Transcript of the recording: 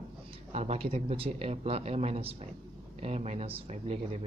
আর বাকি থাকবে হচ্ছে a plus a minus five, a minus five লিখে দেবে।